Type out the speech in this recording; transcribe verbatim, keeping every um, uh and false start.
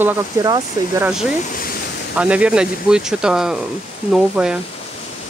Была как терраса и гаражи, а, наверное, будет что-то новое.